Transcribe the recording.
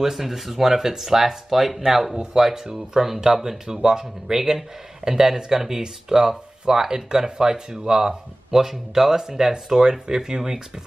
And this is one of its last flight. Now it will fly from Dublin to Washington Reagan, and then it's gonna be fly to Washington Dulles, and then store it for a few weeks before.